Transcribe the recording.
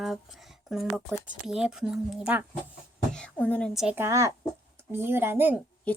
분홍벚꽃TV의 분홍입니다. 오늘은 제가 미유라는